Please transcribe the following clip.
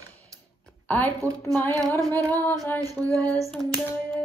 I put my armor on, I show you has.